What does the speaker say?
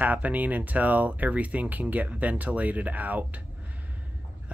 Happening until everything can get ventilated out.